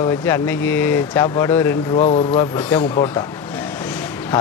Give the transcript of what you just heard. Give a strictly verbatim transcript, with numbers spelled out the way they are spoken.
வச்சு அன்னைக்கு சாப்பாடு ரெண்டு ரூபா ஒரு ரூபா இப்படித்தான் போட்டோம்.